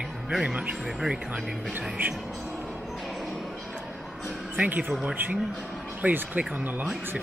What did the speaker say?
Thank them very much for their very kind invitation. Thank you for watching. Please click on the likes if